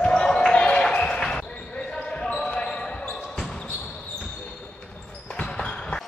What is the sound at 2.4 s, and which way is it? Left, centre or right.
Basketball bounce, left.